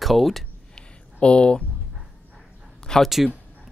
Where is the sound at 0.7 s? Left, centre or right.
Centre.